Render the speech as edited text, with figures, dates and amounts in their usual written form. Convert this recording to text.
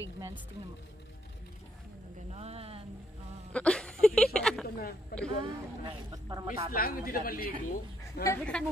Pigments, tingnan mo. Ganon. Oh. Miss lang, hindi na maligo.